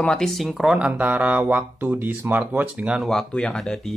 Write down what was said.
Otomatis sinkron antara waktu di smartwatch dengan waktu yang ada di